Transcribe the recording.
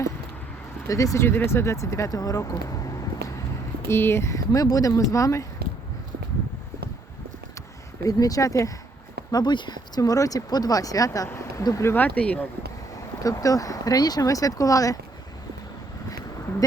До 1929 року. І ми будемо з вами відмічати, мабуть, в цьому році по два свята, дублювати їх. Тобто раніше ми святкували.